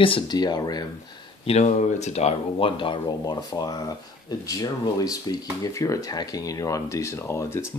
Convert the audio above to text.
It's a DRM, you know, it's a die roll, one die roll modifier. Generally speaking, if you're attacking and you're on decent odds, it's